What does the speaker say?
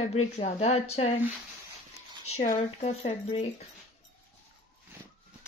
Fabric ज़्यादा अच्छा है, शर्ट का फैब्रिक।